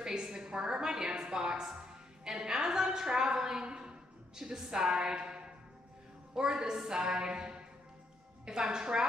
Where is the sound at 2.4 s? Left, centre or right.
Centre.